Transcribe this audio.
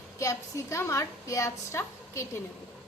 Capsicum আর পেঁয়াজটা কেটে নেব।